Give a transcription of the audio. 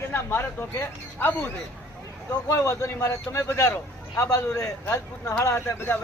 કે ના, મારે તો કે આબુ છે. તો કોઈ વાંધો નહીં, મારે તમે પધારો. આ બાજુ રે રાજપૂતના હાળા હતા બધા.